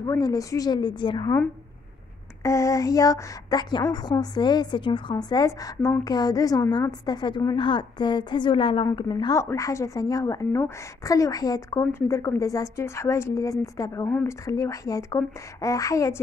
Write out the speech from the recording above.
Les sujets اللي ديرهم. هي تحكي en français، c'est une française، donc deux en un، تستفادوا منها، تهزوا la langue منها. والحاجة الثانية هو انه تخليو حياتكم، تمدلكم des astuces، حوايج اللي لازم تتبعوهم باش تخليو حياتكم حياة.